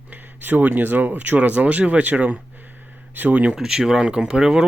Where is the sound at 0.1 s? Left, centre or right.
Right.